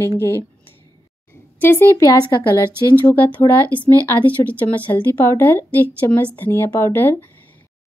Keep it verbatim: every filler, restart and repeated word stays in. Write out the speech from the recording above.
लेंगे। जैसे ही प्याज का कलर चेंज होगा थोड़ा, इसमें आधी छोटी चम्मच हल्दी पाउडर, एक चम्मच धनिया पाउडर,